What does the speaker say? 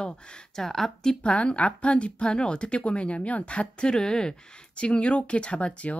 자, 앞판, 뒷판을 어떻게 꼬매냐면 다트를 지금 이렇게 잡았지요.